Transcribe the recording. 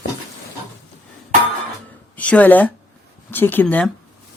Şöyle çekimde.